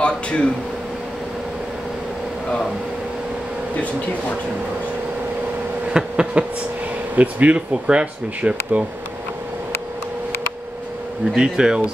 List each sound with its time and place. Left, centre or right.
0.0 s speech: left
5.9 s speech: centre
7.2 s speech: right
11.3 s speech: centre